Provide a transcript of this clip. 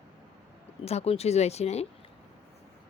झाकून शिजवायची नाही.